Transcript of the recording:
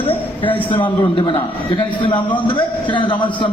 সেখানে ইসলামী আন্দোলন দেবে না, যেখানে ইসলামী আন্দোলন দেবে সেখানে জামাত ইসলাম।